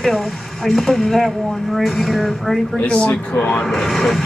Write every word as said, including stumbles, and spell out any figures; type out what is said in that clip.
I know that one right here. Ready, three, two, one. It's Koan, but it could